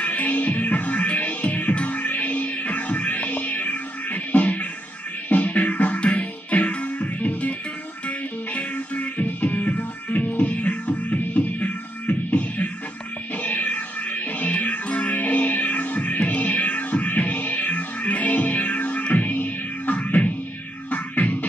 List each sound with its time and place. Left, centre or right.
0.0 s music: left
8.5 s music: left